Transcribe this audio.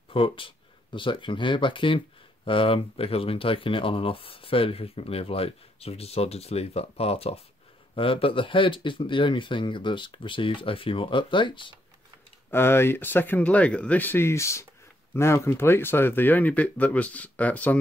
Put the section here back in because I've been taking it on and off fairly frequently of late, so I've decided to leave that part off. But the head isn't the only thing that's received a few more updates. A second leg. This is now complete, so the only bit that was outstanding